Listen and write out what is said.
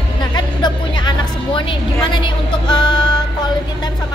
Nah kan udah punya anak semua nih, gimana nih untuk quality time sama